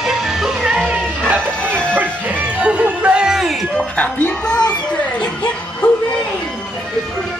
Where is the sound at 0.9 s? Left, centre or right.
Right.